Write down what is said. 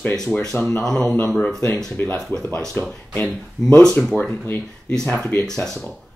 Space where some nominal number of things can be left with a bicycle. And most importantly, these have to be accessible.